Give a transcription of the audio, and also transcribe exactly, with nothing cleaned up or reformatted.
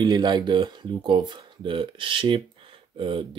Really like the look of the ship, uh,